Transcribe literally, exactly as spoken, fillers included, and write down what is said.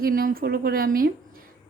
নিয়ম ফলো করে আমি।